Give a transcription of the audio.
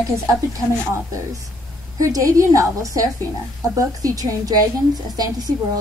America's up-and-coming authors. Her debut novel, Seraphina, a book featuring dragons, a fantasy world,